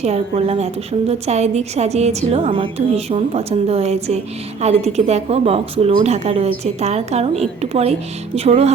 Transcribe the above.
Share করলাম। এত সুন্দর চারিদিক সাজিয়েছিল, আমার তো ভীষণ পছন্দ হয়েছে। আর এদিকে দেখো বক্সগুলোও ঢাকা রয়েছে, তার কারণ একটু পরেই ঝোড়ো।